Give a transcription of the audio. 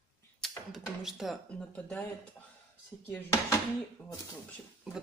Потому что нападают всякие жучки. Вот, в общем, вот.